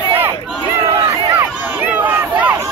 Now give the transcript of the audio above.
USA!